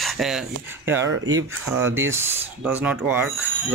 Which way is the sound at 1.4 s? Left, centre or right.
Centre.